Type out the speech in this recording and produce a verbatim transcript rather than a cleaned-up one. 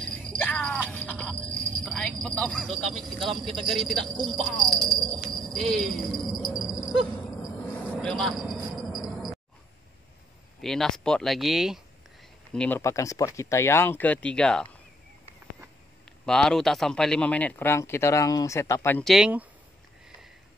Ya. Strike pertama. So, kami dalam kategori tidak kumpau. Eh. Huh. Memang. Pindah spot lagi. Ini merupakan spot kita yang ketiga. Baru tak sampai lima minit kurang kita orang set up pancing.